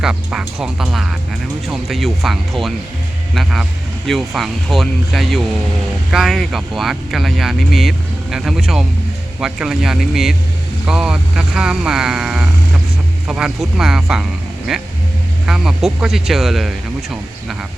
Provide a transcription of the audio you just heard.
กับปากคลองตลาดนะท่านผู้ชมจะอยู่ฝั่งธน นะครับ อยู่ฝั่งธนจะอยู่ใกล้กับวัดกัลยาณิมิตรนะท่านผู้ชมวัดกัลยาณิมิตรก็ถ้าข้ามมา สะพานพุทธมาฝั่งเนี้ย ข้ามมาปุ๊บก็จะเจอเลยท่านผู้ชมนะครับ